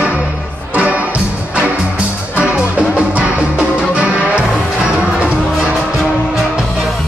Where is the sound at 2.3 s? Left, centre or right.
Right.